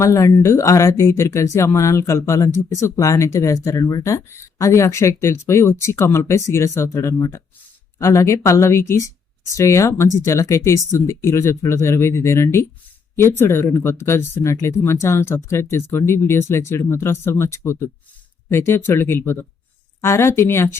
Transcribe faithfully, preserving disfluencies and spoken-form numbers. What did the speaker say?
Kamal and ఆరాధ్య ఇద్దరు కలిసి అమ్మ నాన్నలు కలపాలని చెప్పేసి ఒక ప్లాన్ అయితే వేస్తారనమాట. అది అక్షయ్కి తెలిసిపోయి వచ్చి కమల్పై సీరియస్ అవుతాడనమాట. అలాగే పల్లవికి శ్రేయ మంచి జలకైతే ఇస్తుంది. ఈరోజు ఎపిసోడ్లో జరగేది ఇదేనండి. ఈ ఎపిసోడ్ ఎవరైనా కొత్తగా చూస్తున్నట్లయితే మన ఛానల్ సబ్స్క్రైబ్ చేసుకోండి. వీడియోస్ లైక్ చేయడం మాత్రం అస్సలు మర్చిపోద్దు. అయితే ఎపిసోడ్లోకి వెళ్ళిపోదాం. ఆరాతిని అక్షయ్.